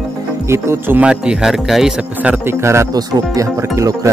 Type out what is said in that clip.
Itu cuma dihargai sebesar Rp300 per kilogram.